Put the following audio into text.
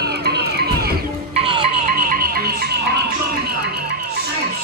It's on Johnny Thunder. Saints.